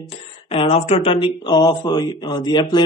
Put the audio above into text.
And after turning off the AirPlay